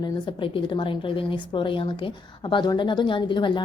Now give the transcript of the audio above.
Separate ചെയ്തിട്ട് marine drive എങ്ങനെ explore ചെയ്യാന്നൊക്കെ. അപ്പോൾ അതുകൊണ്ട് തന്നെ അതും ഞാൻ ഇതിൽ വല്ലാണ്ട്.